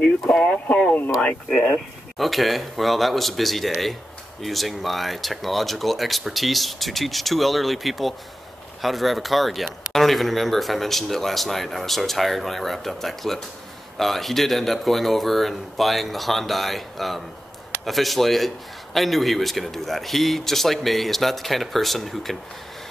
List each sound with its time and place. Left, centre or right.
0.0 s a sound: centre
1.5 s speech: centre
2.1 s speech: centre